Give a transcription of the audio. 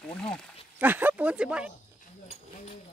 ปูนเฮา ปูนสิบ่